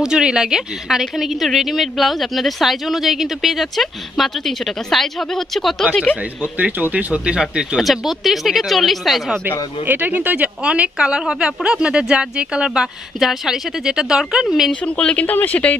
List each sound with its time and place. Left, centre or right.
0.0 s a woman's voice: centre
6.4 s speech: right
7.7 s a woman's voice: centre
9.8 s speech: right
10.6 s a woman's voice: right
14.9 s speech: left
15.2 s speech: left